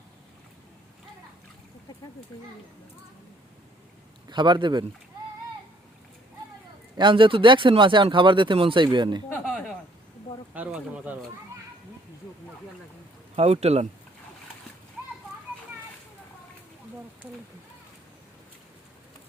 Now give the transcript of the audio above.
খাবার দেবেন এখন, যেহেতু দেখছেন মাছ, এখন খাবার দিতে মন চাইবে এনে। আরো আছে মাছ, আরো আছে। হ্যাঁ, উঠতেলাম।